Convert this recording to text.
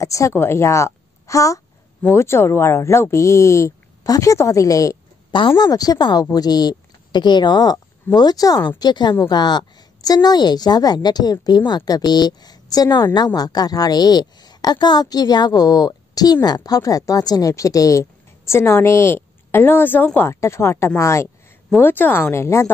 အချက်ကိုအရောက်ဟာမိုးကျော်တို့ကတော့လှုပ်ပြီ။ဘာဖြစ်သွားသေးလဲ။ဘာမှမဖြစ်ပါဘူးဖိုးကြီး။တကယ်တော့မိုးကျော်အောင်ပြစ်ခတ်မှုကကျွန်တော်ရဲ့ရားဘက်နှစ်ထင်ဘေးမှာကပ်ပြီးကျွန်တော်နောက်မှာကထားတဲ့အကာပြေပြားကိုထိမှန်ဖောက်ထွက်သွားခြင်းလည်းဖြစ်တယ်။ကျွန်တော်နဲ့အလွန်ဆုံးกว่าတထွာတမိုက်မိုးကျော်အောင်နဲ့လန့်။